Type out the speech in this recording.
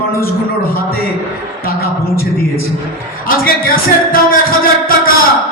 মানুষগুলোর হাতে টাকা পৌঁছে দিয়েছে। আজকে গ্যাসের দাম 1000 টাকা।